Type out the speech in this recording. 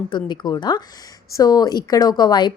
బాగుంటుంది కూడా. సో ఇక్కడ ఒక వైపు.